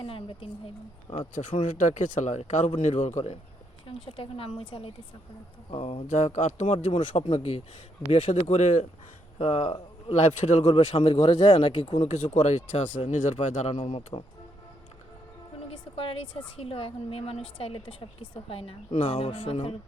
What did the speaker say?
আর আমরা তিন ভাই বোন। আচ্ছা, সংসারটা কে চালায়, কার উপর নির্ভর করে? সংসারটা এখন আম্মুই চালাইতেছে আপাতত। ও, যাই হোক, আর তোমার জীবনের স্বপ্ন কি? বিয়ে শাদী করে লাইফ সেটেল করবে স্বামীর ঘরে যায়, নাকি কোনো কিছু করার ইচ্ছা আছে নিজের পায়ে দাঁড়ানোর মতো? কোনো কিছু করার ইচ্ছা ছিল, এখন মেয়ে মানুষ চাইলে তো সবকিছু হয় না। কারণ আমার না, অবশ্যই না। মাথার।